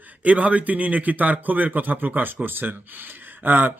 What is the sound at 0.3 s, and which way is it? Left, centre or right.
A man's voice, right.